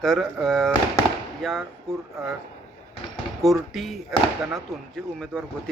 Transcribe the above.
तर या कोर्टी गणातून जे उमेदवार होते.